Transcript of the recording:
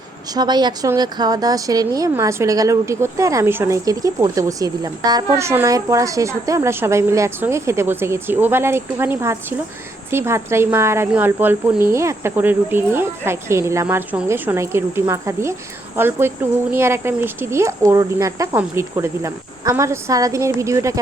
সবাই একসঙ্গে খাওয়া দাওয়া সেরে নিয়ে মা চলে গেল রুটি করতে, আর আমি সোনাইকে এদিকে পড়তে বসিয়ে দিলাম। তারপর সোনাইয়ের পড়া শেষ হতে আমরা সবাই মিলে একসঙ্গে খেতে বসে গেছি। ও বেলার একটুখানি ভাত ছিল, সেই ভাতটাই মা আর আমি অল্প অল্প নিয়ে একটা করে রুটি নিয়ে খেয়ে নিলাম। আর সঙ্গে সোনাইকে রুটি মাখা দিয়ে অল্প একটু ঘুগনি আর একটা মিষ্টি দিয়ে ওরও ডিনারটা কমপ্লিট করে দিলাম। আমার সারাদিনের ভিডিওটা।